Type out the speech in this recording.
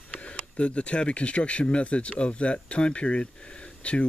The tabby construction methods of that time period to